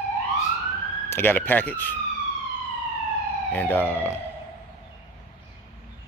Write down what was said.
I got a package, and